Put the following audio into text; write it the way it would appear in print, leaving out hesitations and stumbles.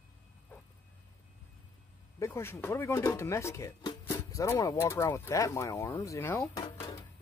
Big question, what are we going to do with the mess kit? Because I don't want to walk around with that in my arms, you know?